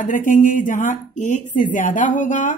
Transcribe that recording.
याद रखेंगे, जहां एक से ज्यादा होगा।